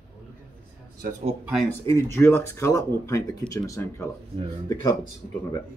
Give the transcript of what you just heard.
So it's all painted. So any Dulux colour will paint the kitchen the same colour. Yeah. The cupboards I'm talking about.